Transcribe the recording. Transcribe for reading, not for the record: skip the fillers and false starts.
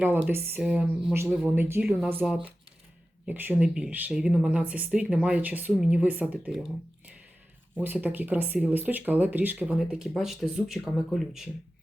Десь, можливо, неділю назад, якщо не більше. І він у мене це стоїть, немає часу мені висадити його. Ось такі красиві листочки, але трішки вони такі, бачите, з зубчиками колючі.